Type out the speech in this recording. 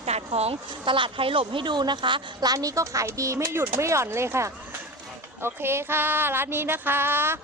กาศของตลาดไทยหล่มให้ดูนะคะ ร้านนี้ก็ขายดีไม่หยุดไม่หย่อนเลยค่ะ โอเคค่ะ ร้านนี้นะคะ